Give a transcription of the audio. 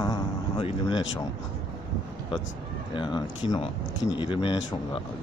イルミネーション、木にイルミネーションが。